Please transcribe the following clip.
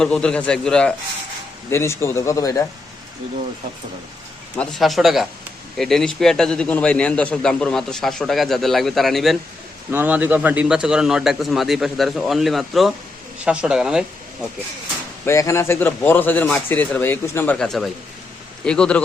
কবুতর কাছে একজোড়া ডেনিশ কবুতর, কত ভাই এটা? এটা 700 টাকা। মাত্র 700 টাকা। এই ডেনিশ পেয়ারটা যদি কোনো ভাই নেন দর্শক, দাম পড়বে মাত্র 700 টাকা। যাদের লাগবে তারা নেবেন। নর্মাদি কনফার্ম, ডিম বাচ্চা করেন, নট ডাকতেছে, মাদি পাশে দাঁড়িয়ে, অনলি মাত্র 700 টাকা না ভাই? ওকে ভাই, এখানে আছে একজোড়া বড় সাইজের মাক্সি রেসার ভাই, 21 নাম্বার কাঁচা ভাই। এই কবুতর।